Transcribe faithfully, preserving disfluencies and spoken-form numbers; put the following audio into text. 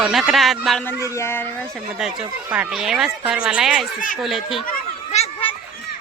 નકરા બાળ મંદિર આવ્યા છે બધા, ચોપાટી આવ્યા છે, ફરવા લાયા છે સ્કૂલેથી.